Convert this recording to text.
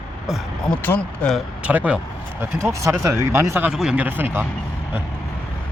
아무튼 예, 잘했고요. 예, 빈틈없이 잘했어요. 여기 많이 싸가지고 연결했으니까. 예.